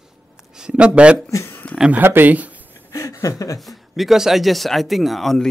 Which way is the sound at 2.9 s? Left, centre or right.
Left.